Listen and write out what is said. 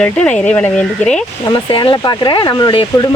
சொல்லிட்டு நான் இறைவனை வேண்டிக்கிறேன். நம்ம சேனலை பார்க்குற நம்மளுடைய குடும்ப